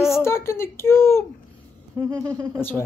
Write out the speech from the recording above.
He's stuck in the cube. That's what